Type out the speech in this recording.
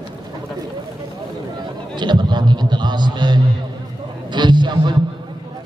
चलिए मौके की तलाश में।